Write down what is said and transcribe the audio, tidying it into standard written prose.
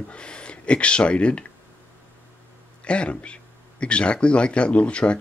Excited atoms, exactly like that little track.